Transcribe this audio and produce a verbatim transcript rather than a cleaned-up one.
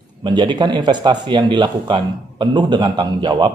Menjadikan investasi yang dilakukan penuh dengan tanggung jawab.